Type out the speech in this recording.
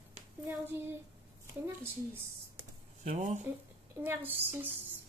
Énergie. Énergie. Fais voir. Énergie.